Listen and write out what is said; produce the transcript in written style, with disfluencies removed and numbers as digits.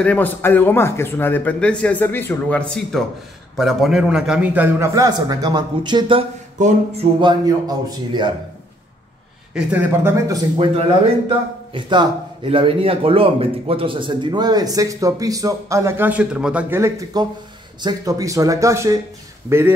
Tenemos algo más, que es una dependencia de servicio, un lugarcito para poner una camita de una plaza, una cama cucheta con su baño auxiliar. Este departamento se encuentra a la venta, está en la avenida Colón 2469, sexto piso a la calle, termotanque eléctrico, sexto piso a la calle, vereda.